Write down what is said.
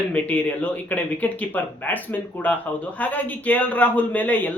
Material, ಈ ಕಡೆ wicket keeper batsman ಕೂಡ ಹೌದು. ಹಾಗಾಗಿ ಕೆಎಲ್ ರಾಹುಲ್ ಮೇಲೆ.